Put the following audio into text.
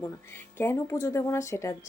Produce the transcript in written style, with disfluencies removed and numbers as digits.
না। কেন পুজো দেবো না সেটা।